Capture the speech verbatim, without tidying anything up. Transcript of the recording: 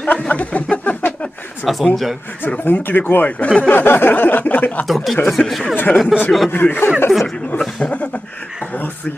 遊んじゃう。それ本気で怖いから。ドキッとするでしょ。誕生日でカミソリもらう。怖すぎ。